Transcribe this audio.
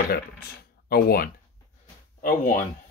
What happens? A 1. A 1.